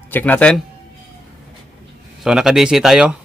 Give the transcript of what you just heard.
Check natin. So naka-DC tayo.